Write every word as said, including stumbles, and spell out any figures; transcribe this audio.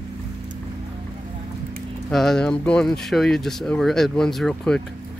Uh, I'm going to show you just over Edwin's real quick.